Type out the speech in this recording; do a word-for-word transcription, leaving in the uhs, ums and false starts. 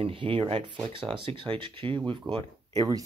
And here at Flex R six H Q, we've got everything.